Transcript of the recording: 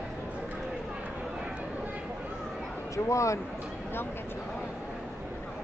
Jawan. Don't get your own.